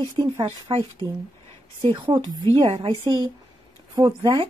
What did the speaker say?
16 vers 15 sê God weer, hy sê, "For that